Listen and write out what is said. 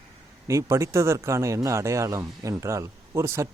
நீ படித்ததற்கான என்ன அடையாளம் என்றால் ஒரு.